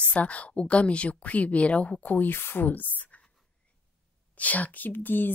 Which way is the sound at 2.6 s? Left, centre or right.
Left.